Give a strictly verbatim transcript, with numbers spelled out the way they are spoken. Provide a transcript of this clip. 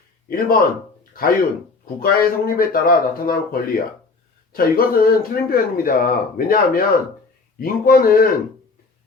일 번 가윤, 국가의 성립에 따라 나타난 권리야. 자, 이것은 틀린 표현입니다. 왜냐하면 인권은